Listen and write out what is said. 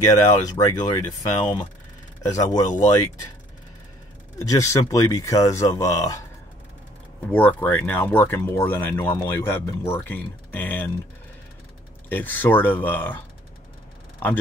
Get out as regularly to film as I would have liked, just simply because of work right now. I'm working more than I normally have been working, and it's sort of I'm